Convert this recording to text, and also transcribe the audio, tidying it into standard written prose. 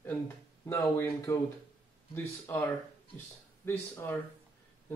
And now we encode this R is this R.